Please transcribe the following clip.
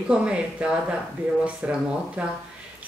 Koliko me je tada bilo sramota.